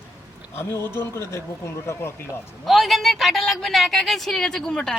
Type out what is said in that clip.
আমি ওজন করে দেখবো কুমড়োটা ক কিলো আছে না। ওইখান থেকে কাটা লাগবে না, একা একাই ছিঁড়ে গেছে কুমড়োটা।